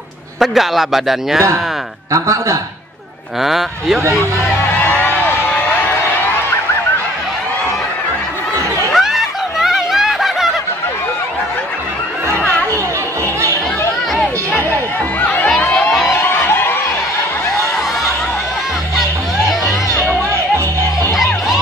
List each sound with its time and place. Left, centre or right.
0.4 s a man's voice: centre
2.1 s a man's voice: right
3.4 s a man's voice: centre
8.9 s snicker: centre
15.1 s a sound: centre
16.1 s music: left